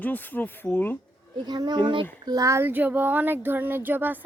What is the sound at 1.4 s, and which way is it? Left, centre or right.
Speech, right.